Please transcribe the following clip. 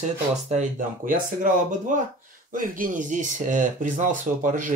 Этого ставить дамку. Я сыграл АБ2, но Евгений здесь признал свое поражение.